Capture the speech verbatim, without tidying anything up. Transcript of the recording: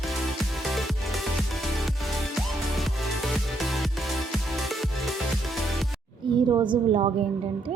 ఈరోజు వ్లాగ్ ఏంటంటే.